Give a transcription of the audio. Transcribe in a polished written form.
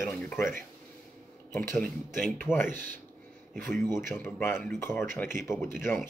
On your credit. So I'm telling you, think twice before you go jump and buy a new car trying to keep up with the Joneses.